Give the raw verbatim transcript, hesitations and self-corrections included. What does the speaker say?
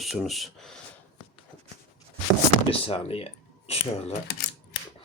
Bir saniye. Şöyle.